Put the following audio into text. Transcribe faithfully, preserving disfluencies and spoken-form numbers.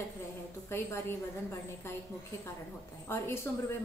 रख रहे हैं तो कई बार ये वजन बढ़ने का एक मुख्य कारण होता है। और इस उम्र में।